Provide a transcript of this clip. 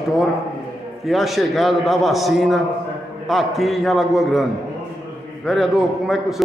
Histórico, que é a chegada da vacina aqui em Alagoa Grande. Vereador, como é que o senhor